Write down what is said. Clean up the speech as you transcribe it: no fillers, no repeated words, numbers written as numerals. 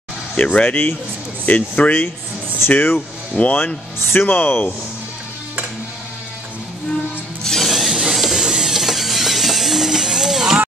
Get ready. In 3, 2, 1, sumo.